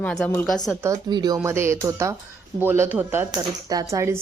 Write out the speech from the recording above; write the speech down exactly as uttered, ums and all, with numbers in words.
माझा मुलगा सतत व्हिडिओमध्ये येत होता, बोलत होता, तर त्याचा.